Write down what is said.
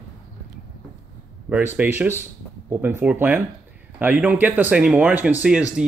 Very spacious, open floor plan. Now you don't get this anymore. As you can see, is the